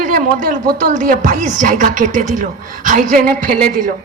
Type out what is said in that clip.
মদের বোতল দিয়ে 22 জায়গা কেটে দিল, হাইড্রেনে ফেলে দিল।